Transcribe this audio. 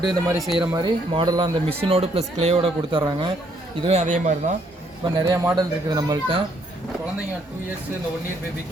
இந்த மாதிரி செய்கிற மாதிரி மாடலாக அந்த மிஷினோடு ப்ளஸ் க்ளேயோட கொடுத்துட்றாங்க. இதுவும் அதே மாதிரி தான். இப்போ நிறைய மாடல் இருக்குது நம்மள்ட்ட. குழந்தைங்க 2 இயர்ஸ், இந்த 1 இயர் பேபிக்கு.